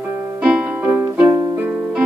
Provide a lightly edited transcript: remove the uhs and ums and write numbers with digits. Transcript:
(no speech)